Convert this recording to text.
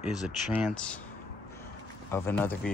Is a chance of another